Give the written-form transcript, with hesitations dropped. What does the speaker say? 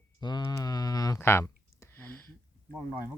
อืมครับ มองหน่อยมัน